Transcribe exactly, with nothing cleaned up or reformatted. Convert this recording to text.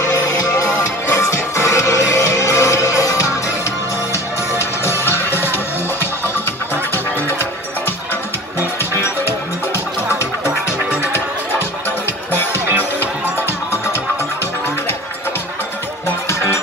Let's get free.